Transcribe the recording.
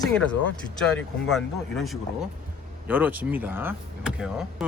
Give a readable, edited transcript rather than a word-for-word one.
승이라서 뒷자리 공간도 이런 식으로 열어집니다. 이렇게요.